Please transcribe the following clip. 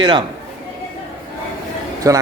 Ram.